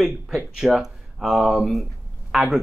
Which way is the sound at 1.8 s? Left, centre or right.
Centre.